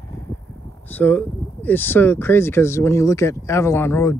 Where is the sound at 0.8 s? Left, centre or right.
Centre.